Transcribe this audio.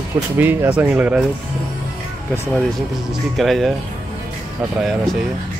कुछ भी ऐसा नहीं लग रहा है जो कस्टमाइजेशन किसी चीज़ की कराई जाए। हट रहा है यार वैसे ये।